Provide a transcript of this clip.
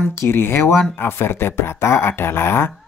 Ciri hewan avertebrata adalah